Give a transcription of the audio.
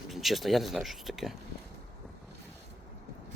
Блін, чесно, я не знаю, що це таке.